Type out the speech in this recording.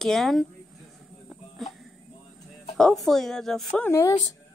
Again. Hopefully there's a furnace.